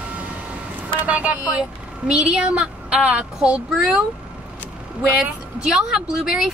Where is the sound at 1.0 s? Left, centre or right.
Right.